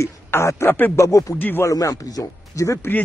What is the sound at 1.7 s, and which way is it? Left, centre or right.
Speech, left.